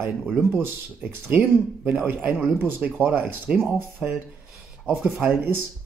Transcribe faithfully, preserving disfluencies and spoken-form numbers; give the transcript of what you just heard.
Ein Olympus extrem, wenn euch ein Olympus Rekorder extrem auffällt, aufgefallen ist,